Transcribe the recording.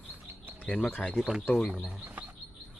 เห็นมาขายที่ปอนโต้อยู่นะ